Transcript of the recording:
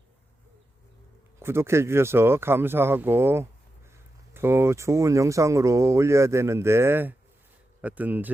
구독해 주셔서 감사하고 더 좋은 영상으로 올려야 되는데 하여튼.